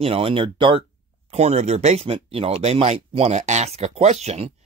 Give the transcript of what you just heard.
you know, in their dark corner of their basement, you know, they might want to ask a question.